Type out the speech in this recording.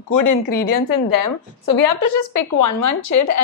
good ingredients in them. So we have to just pick one chit.